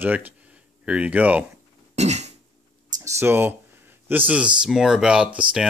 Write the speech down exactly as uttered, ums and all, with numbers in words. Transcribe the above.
Here you go. So this is more about the standard.